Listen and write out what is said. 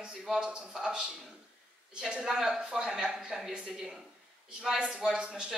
Die Worte zum Verabschieden. Ich hätte lange vorher merken können, wie es dir ging. Ich weiß, du wolltest nur still.